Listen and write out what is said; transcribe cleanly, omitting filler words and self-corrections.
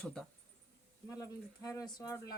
होता? मला म्हणजे थायरॉइड वाढू.